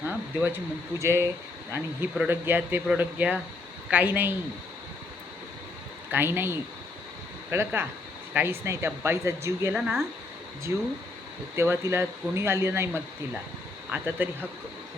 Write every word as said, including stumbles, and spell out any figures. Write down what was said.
हां, देवाची पूजा आहे आणि ही प्रोडक्ट घ्या, ते प्रोडक्ट घ्या, काही नाही, काही नाही, कळलं का? काहीच नाही. त्या बाईचा जीव गेला ना जीव, तेव्हा तिला कोणी आले नाही मदतीला. आता तरी हक्क.